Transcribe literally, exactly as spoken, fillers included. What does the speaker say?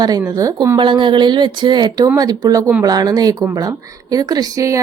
പറയുന്നത്. കുമ്പളങ്ങകളിൽ വെച്ച് ഏറ്റവും മതിപ്പുള്ള കുമ്പളാണ് നെയ്ക്കുമ്പളം. ഇത് കൃഷി ചെയ്യാൻ.